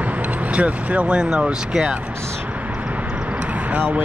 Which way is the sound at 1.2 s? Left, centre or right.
Right.